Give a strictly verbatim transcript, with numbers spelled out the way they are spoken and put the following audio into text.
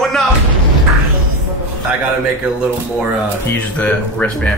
Up. I gotta make it a little more, uh... He uses the wristband.